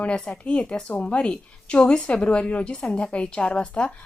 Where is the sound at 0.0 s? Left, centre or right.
Left.